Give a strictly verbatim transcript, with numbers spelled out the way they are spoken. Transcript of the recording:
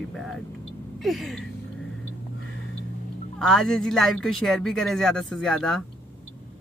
Bad. आज जी live को share भी करें ज़्यादा से ज़्यादा।